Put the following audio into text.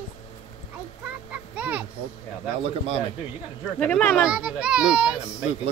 I caught the fish. Yeah, now look at Mommy. You gotta jerk. Look at Mama. Luke, Luke, look.